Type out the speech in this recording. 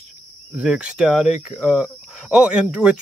The ecstatic, and with